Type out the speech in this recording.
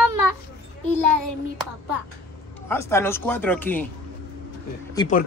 Mamá y la de mi papá. Ah, están los cuatro aquí. ¿Y por